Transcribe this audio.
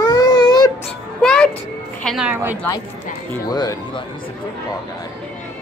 What? What? Kennar would like that. He would. He's a football guy.